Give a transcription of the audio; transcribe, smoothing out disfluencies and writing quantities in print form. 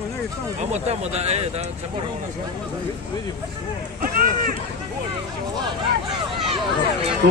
Ama tam da.